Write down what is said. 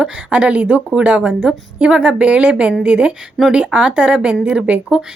ಅದರಲ್ಲಿ ಇದು ಕೂಡ ಒಂದು. ಇವಾಗ ಬೇಳೆ ಬೆಂದಿದೆ ನೋಡಿ, ಆ ಥರ ಬೆಂದಿರಬೇಕು.